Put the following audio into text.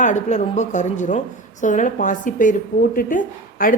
அடுப்பில் ரொம்ப கரிஞ்சிரும். ஸோ அதனால் பாசிப்பயிறு போட்டுட்டு அடுத்து.